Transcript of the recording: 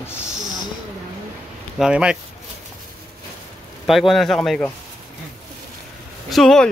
Dami, Mike. Pakikuha na sa kamay ko. Suhol!